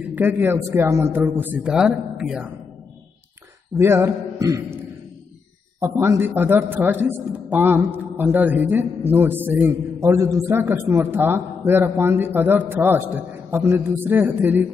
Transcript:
क्या किया, उसके आमंत्रण को स्वीकार किया। Whereupon the other thrust his palm under his nose saying, और जो दूसरा कस्टमर था, whereupon the other thrust, अपने दूसरे हथेली।